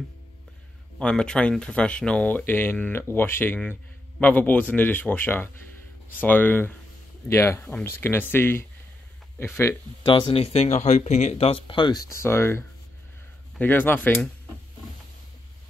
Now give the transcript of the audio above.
I'm a trained professional in washing motherboards in the dishwasher. So yeah, I'm just gonna see if it does anything. I'm hoping it does post. So here goes nothing.